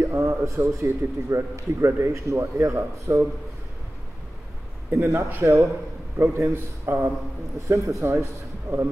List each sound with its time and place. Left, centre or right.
0.0 s a man's voice: right
4.9 s a man's voice: right
7.6 s speech: right